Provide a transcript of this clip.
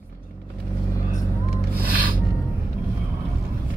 (no speech)